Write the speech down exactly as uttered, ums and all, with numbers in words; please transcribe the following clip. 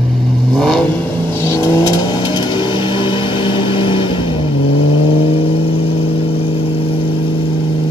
(no speech)